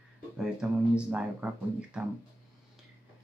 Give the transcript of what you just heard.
Поэтому не знаю, как у них там.